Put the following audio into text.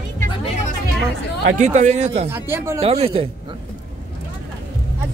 Aquí está bien esta. ¿Ya la abriste?